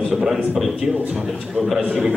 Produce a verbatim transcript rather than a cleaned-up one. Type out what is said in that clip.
Все правильно спроектировал, смотрите, какой красивый.